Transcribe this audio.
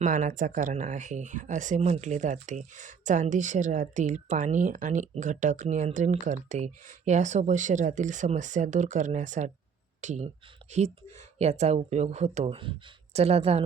मानाचा कारण आहे असे म्हटले जाते. चांदी शरीरातील पाणी आणि घटक नियंत्रित करते. यासोबत शरीरातील समस्या दूर करण्यासाठी ही याचा उपयोग होतो. चला जाणून.